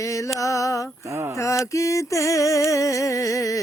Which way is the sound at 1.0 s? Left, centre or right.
Right.